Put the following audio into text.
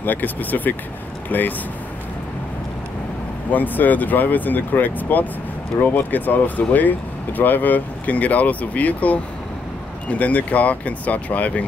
Like a specific place. Once the driver is in the correct spot, the robot gets out of the way, the driver can get out of the vehicle, and then the car can start driving.